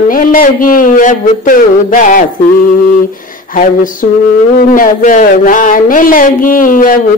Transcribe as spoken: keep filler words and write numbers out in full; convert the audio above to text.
लगी अब तो उदासी, हर सू नजर आने लगी अब।